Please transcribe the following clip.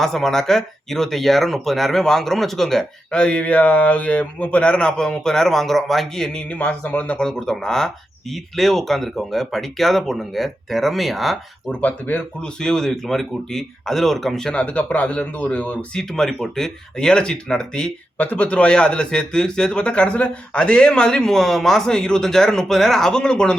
மாசமானாக்க 25,000 30,000 வாங்குறோம்னு வச்சுக்கோங்க. 30,000 40 30,000 வாங்குறோம். வாங்கி எண்ணி எண்ணி மாச சம்பளம் தான் கொண்டு கொடுத்தோம்னா, வீட்டிலேயே உட்காந்துருக்கவங்க படிக்காத பொண்ணுங்க திறமையா ஒரு 10 பேர் குழு சுய உதவிக்குழு மாதிரி கூட்டி அதில் ஒரு கமிஷன், அதுக்கப்புறம் அதுலேருந்து ஒரு ஒரு சீட்டு மாதிரி போட்டு ஏழை சீட்டு நடத்தி 10 10 ரூபாயா அதில் சேர்த்து சேர்த்து பார்த்தா கடைசியில் அதே மாதிரி மாதம் 25,000 30,000 அவங்களும் கொண்டு வந்து.